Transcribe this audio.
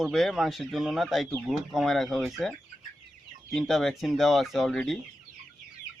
করবে, মাংসের জন্য না, তাই একটু গ্রোথ কমায় রাখা হয়েছে। 3টা ভ্যাকসিন দেওয়া আছে অলরেডি।